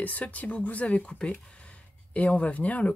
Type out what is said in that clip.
Ce petit bout que vous avez coupé et on va venir le